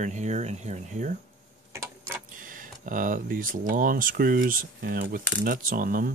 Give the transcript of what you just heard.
And here and here and here. These long screws with the nuts on them.